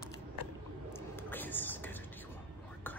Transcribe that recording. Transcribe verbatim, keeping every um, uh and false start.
Okay, this is good. Do you want more